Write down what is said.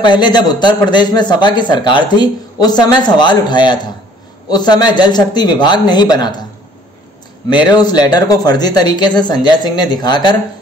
पहले जब उत्तर प्रदेश में सपा की सरकार थी उस समय सवाल उठाया था। उस समय जल शक्ति विभाग नहीं बना था। मेरे उस लेटर को फर्जी तरीके से संजय सिंह ने दिखाकर।